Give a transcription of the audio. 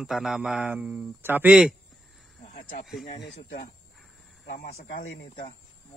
Tanaman cabai. Nah, cabenya ini sudah lama sekali nih, udah.